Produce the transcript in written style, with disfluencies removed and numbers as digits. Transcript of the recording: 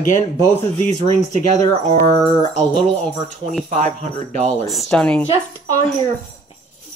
Again, both of these rings together are a little over $2,500. Stunning. Just on your.